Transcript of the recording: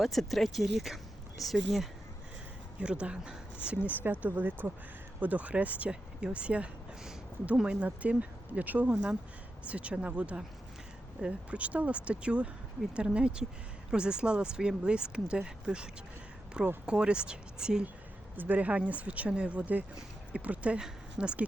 23-й рік. Сьогодні Йордан, сьогодні свято Великого Водохрестя. І ось я думаю над тим, для чого нам свячена вода. Прочитала статтю в інтернеті, розіслала своїм близьким, де пишуть про користь, ціль зберігання свяченої води і про те, наскільки.